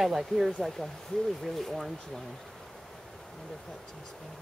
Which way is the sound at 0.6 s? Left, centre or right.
Centre.